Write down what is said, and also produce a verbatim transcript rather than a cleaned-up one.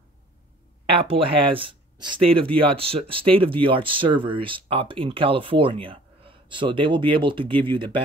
Apple has state-of-the-art, state-of-the-art servers up in California, so they will be able to give you the best.